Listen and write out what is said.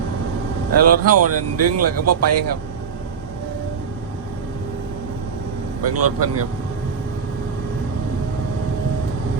แต่รถเฮาเนี่ยดึงแล้วก็บ่ไปครับ เบิ่งรถเพิ่นครับ